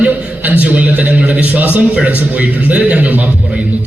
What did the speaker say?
5 കൊല്ലത്തെ ഞങ്ങളുടെ വിശ്വാസം പിഴച്ചു പോയിട്ടുണ്ട്, ഞങ്ങൾ മാപ്പ് പറയുന്നു.